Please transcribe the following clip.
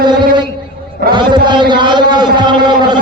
జరిగింది. ప్రస్తుతానికి 4వ స్థానంలో.